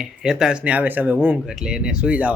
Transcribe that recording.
હેતાંશને આવે છે હવે ઊંઘ, એટલે એને સુઈ જવા.